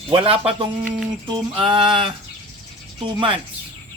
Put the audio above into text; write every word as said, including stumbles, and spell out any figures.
Wala pa tong two, ah, two months.